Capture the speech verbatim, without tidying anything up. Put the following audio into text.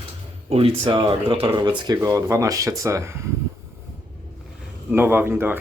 Ulica Grota Roweckiego dwanaście C. Nowa winda.